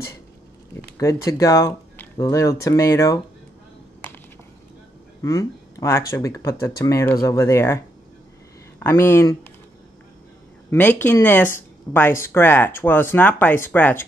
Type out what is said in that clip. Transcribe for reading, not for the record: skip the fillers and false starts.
You're good to go. A little tomato. Well, actually, we could put the tomatoes over there. I mean, making this by scratch. Well, it's not by scratch.